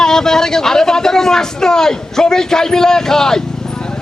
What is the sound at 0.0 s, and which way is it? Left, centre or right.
Speech, centre.